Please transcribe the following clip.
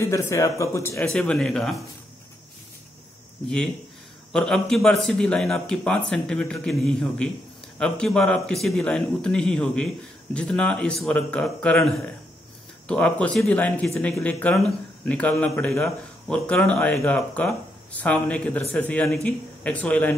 दृश्य आपका कुछ ऐसे बनेगा ये। और अब की बार सीधी लाइन आपकी 5 सेंटीमीटर की नहीं होगी, अब की बार आपकी सीधी लाइन उतनी ही होगी जितना इस वर्ग का कर्ण है। तो आपको सीधी लाइन खींचने के लिए कर्ण निकालना पड़ेगा और कर्ण आएगा आपका सामने के दृश्य से, यानी कि XY line.